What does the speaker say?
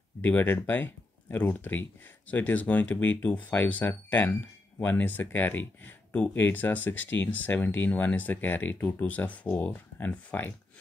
Divided by root 3. So it is going to be 2 5s are 10, 1 is the carry, 2 8s are 16, 17, 1 is the carry, 2 2s are 4 and 5.